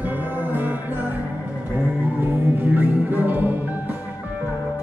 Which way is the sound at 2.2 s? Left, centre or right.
Right.